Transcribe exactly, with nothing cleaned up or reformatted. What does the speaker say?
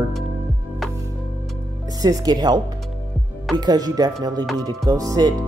Sis, get help, because you definitely need it. Go sit.